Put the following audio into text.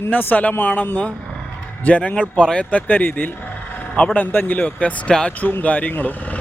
ഇന്ന സ്ഥലമാണെന്ന് ജനങ്ങൾ പറയത്തക്ക രീതിയിൽ അവിടെ എന്തെങ്കിലുമൊക്കെ സ്റ്റാച്ചുവും കാര്യങ്ങളും.